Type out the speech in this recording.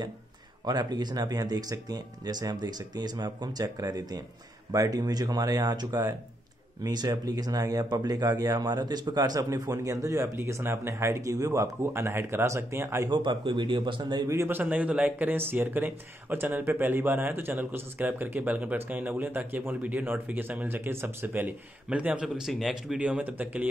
और एप्लीकेशन आप यहाँ देख सकते हैं, जैसे आप देख सकते हैं इसमें आपको हम चेक करा देते हैं। बायोटी म्यूजिक हमारे यहाँ आ चुका है, मीशो एप्लीकेशन आ गया, पब्लिक आ गया हमारा। तो इस प्रकार से अपने फ़ोन के अंदर जो एप्लीकेशन आपने हाइड किए हुए वो आपको अनहाइड करा सकते हैं। I hope आपको वीडियो पसंद आई। वीडियो पसंद आई तो लाइक करें, शेयर करें और चैनल पे पहली बार आए तो चैनल को सब्सक्राइब करके bell icon press करना ना भूलें ताकि आपको वीडियो नोटिफिकेशन मिल सके सबसे पहले। मिलते हैं आपसे किसी नेक्स्ट वीडियो में, तब तक के लिए।